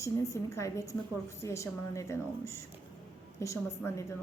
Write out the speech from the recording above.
Kişinin seni kaybetme korkusu yaşamana neden olmuş. Yaşamasına neden.